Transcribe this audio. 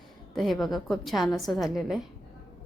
तर हे बघा, खूप छान असं झालेलं आहे.